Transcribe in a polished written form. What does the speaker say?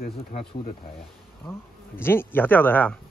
这是他出的台啊。哦，已经咬掉的哈。